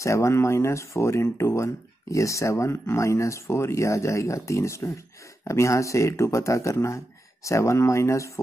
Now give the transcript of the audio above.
7 minus 4 into 1, ये 7 minus 4, ये आ जाएगा 3 स्टूडेंट्स। अब यहाँ से a2 पता करना है, 7 माइनस।